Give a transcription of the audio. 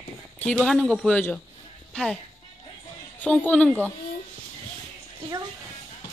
뒤로 하는 거 보여줘. 팔. 손 꼬는 거. 뒤로.